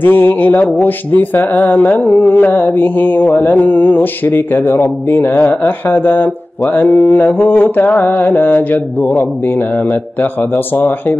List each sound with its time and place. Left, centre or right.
0.0 s speech: left